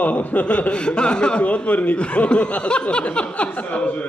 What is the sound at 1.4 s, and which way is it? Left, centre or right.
Speech, left.